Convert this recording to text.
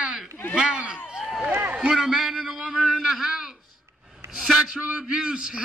Violence. When a man and a woman are in the house, sexual abuse.